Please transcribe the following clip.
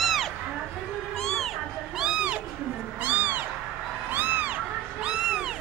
আর আপনার জন্য রইল স্টার জলসার তরফ থেকে একটি সুন্দর উপহার। আমার শেষ প্রশ্ন।